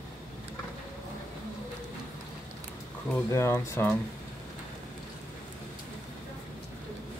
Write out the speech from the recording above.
Cool down some.